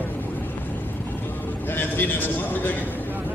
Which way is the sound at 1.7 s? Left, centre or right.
Left.